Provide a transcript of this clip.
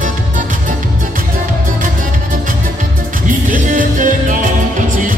Y que me queda.